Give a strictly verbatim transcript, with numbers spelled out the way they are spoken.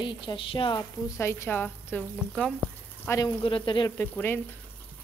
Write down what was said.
Aici așa, pus aici să mâncăm. Are un grătărel pe curent.